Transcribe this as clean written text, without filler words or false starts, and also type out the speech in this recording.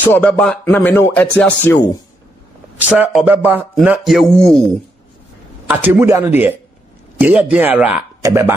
Sɛ ɔbɛba na me ne wo ɛte ase o, sɛ ɔbɛba na yɛwu o, atemmuda no deɛ, yɛyɛ den ara a, ɛbɛba.